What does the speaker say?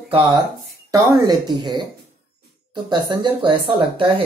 Car turn लेती है तो पैसेंजर को ऐसा लगता है।